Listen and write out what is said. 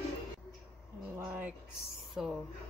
Like so.